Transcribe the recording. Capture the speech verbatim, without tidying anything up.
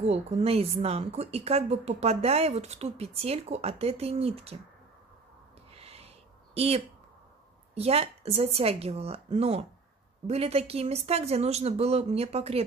Иголку наизнанку и как бы попадая вот в ту петельку от этой нитки. И я затягивала, но были такие места, где нужно было мне покрепче.